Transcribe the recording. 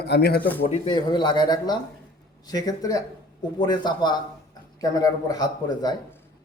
আমি হয়তো বডিতে এভাবে লাগায় রাখলাম, সেক্ষেত্রে উপরে চাপা ক্যামেরার উপর হাত পড়ে যায়।